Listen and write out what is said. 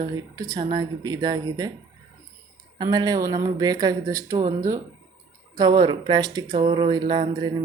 ಹಿಟ್ಟು ಚೆನ್ನಾಗಿ ಇದಾಗಿದೆ. ಆಮೇಲೆ ನಮಗೆ ಬೇಕಾಗಿದ್ದಷ್ಟು ಒಂದು cover, plastic cover, ಇಲ್ಲ ಅಂದರೆ.